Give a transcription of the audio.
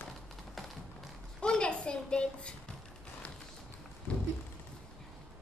Unde sunteți?